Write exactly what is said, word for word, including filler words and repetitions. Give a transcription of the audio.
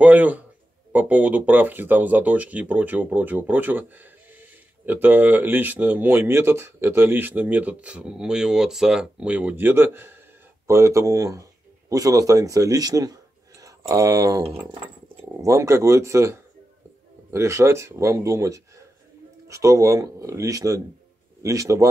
По поводу правки там заточки и прочего, прочего, прочего. Это лично мой метод, это лично метод моего отца, моего деда. Поэтому пусть он останется личным, а вам, как говорится, решать, вам думать, что вам лично, лично вам.